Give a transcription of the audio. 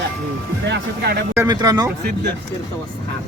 ते अशाच गाड्या. तर मित्रांनो.